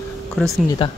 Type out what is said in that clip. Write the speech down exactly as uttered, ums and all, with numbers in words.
그렇습니다.